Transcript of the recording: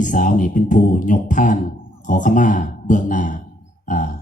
สาวนี่เป็นผู้ยกพานขอขมาเบื้องหน้า